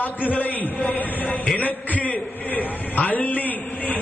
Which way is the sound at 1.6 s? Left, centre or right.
Left.